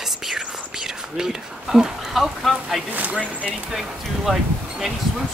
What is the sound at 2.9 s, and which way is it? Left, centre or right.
Speech, right.